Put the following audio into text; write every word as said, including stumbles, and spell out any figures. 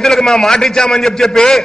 రైతులకు మా మాట ఇచ్చామని చెప్పి చెప్పి.